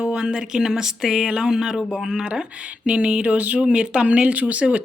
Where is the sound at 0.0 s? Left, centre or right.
Centre.